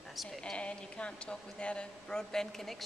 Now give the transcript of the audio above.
aspect. And you can't talk without a broadband connection.